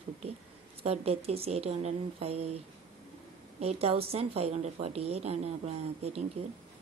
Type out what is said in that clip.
50. Got death is 805, 8,548 and getting cured.